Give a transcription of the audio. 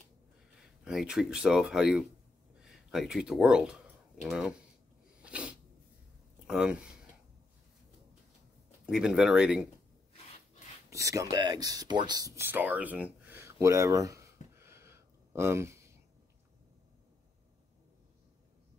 How you treat yourself, how you treat the world, you know. We've been venerating scumbags, sports stars, and whatever.